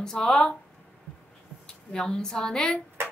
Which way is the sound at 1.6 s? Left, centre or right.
Centre.